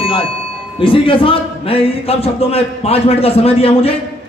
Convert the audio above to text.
तो इसी के साथ मैं कम शब्दों में 5 मिनट का समय दिया मुझे।